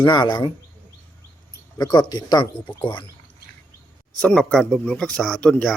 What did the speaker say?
หน้าหลัง แล้วก็ติดตั้งอุปกรณ์ สำหรับการบำรุงรักษาต้นยาง